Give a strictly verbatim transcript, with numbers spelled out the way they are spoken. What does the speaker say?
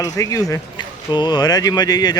ચાલુ થઈ ગયું છે, તો હરાજીમાં જઈએ.